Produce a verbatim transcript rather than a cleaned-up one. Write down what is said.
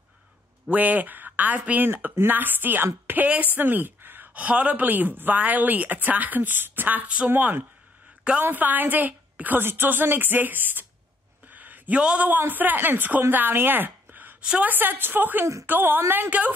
Where I've been nasty and personally, horribly, vilely attacking, attacked someone. Go and find it, because it doesn't exist. You're the one threatening to come down here. So I said, fucking go on then, go.